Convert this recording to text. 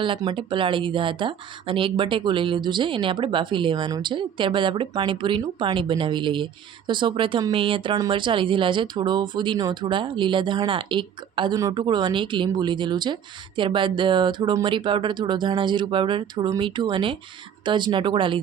કલાક માટે પલાળી દીધા હતા અને એક બટેકું લઈ લીધું છે, એને આપણે બાફી લેવાનું છે. ત્યારબાદ આપણે પાણીપુરીનું પાણી બનાવી લઈએ. તો સૌપ્રથમ મેં અહીંયા 3 મરચાં લીધેલા છે, થોડો ફુદીનો, થોડા લીલા ધાણા, એક આદુનો ટુકડો અને એક લીંબુ લીધેલું છે. ત્યારબાદ થોડો મરી પાવડર, થોડો ધાણા જીરું પાવડર, થોડું મીઠું અને તજના ટુકડા લીધા.